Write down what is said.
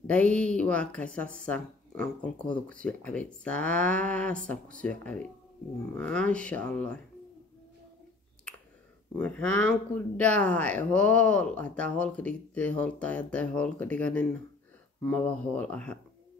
Dhay waa kay, saasaan aan qolkooda kusoo cabay, saasaan kusoo cabay, maasha Allah. Waxaan ku dhahay hool haddaa hoolka dhigtay hool tahay, haddaa hoolka dhiganina maba hool aha.